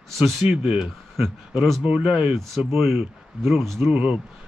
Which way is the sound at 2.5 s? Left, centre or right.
Centre.